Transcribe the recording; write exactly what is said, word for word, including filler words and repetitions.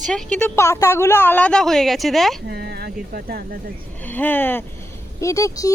কিন্তু পাতাগুলো আলাদা হয়ে গেছে দেখ। হ্যাঁ, আগের পাতা আলাদা ছিল। হ্যাঁ, এটা কি?